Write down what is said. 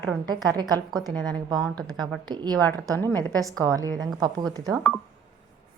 ఉంటే కర్రీ కలుపుకొని తినేదానికి బాగుంటుంది కాబట్టి ఈ వాటర్తోనే మెదిపేసుకోవాలి ఈ విధంగా పప్పు గుత్తితో.